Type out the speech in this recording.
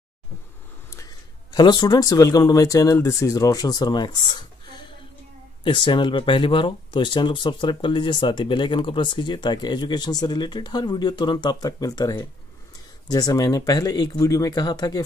Hello students, welcome to my channel. This is Roshan Sir Maths. इस channel पे पहली बार हो तो इस चैनल को सब्सक्राइब कर लीजिए, साथ ही बेल आइकन को प्रेस कीजिए ताकि एजुकेशन से रिलेटेड हर वीडियो तुरंत आप तक मिलता रहे। जैसे मैंने पहले एक वीडियो में कहा था कि